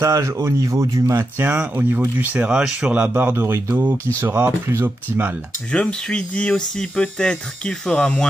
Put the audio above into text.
Au niveau du maintien, au niveau du serrage sur la barre de rideau qui sera plus optimal. Je me suis dit aussi peut-être qu'il fera moins